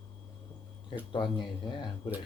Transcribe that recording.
เฮ็ดตอนไงแท้ผู้ใด